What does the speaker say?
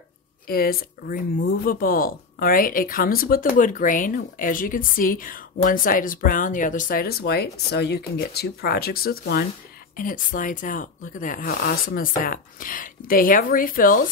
Is removable. All right, it comes with the wood grain. As you can see, one side is brown, the other side is white, so you can get two projects with one, and it slides out. Look at that. How awesome is that? They have refills.